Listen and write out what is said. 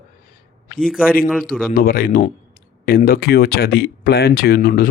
ഈ കാര്യങ്ങൾ തുറന്നു പറയുന്നു. എന്തൊക്കെയോ ചതി പ്ലാൻ ചെയ്യുന്നുണ്ട്.